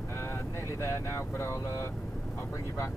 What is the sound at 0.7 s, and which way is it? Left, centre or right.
Speech, left.